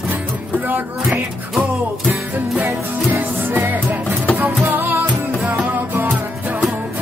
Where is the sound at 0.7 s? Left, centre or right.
Right.